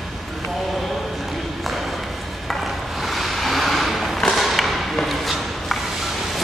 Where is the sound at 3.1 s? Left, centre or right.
Centre.